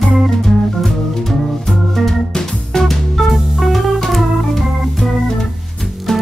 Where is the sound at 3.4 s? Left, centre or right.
Centre.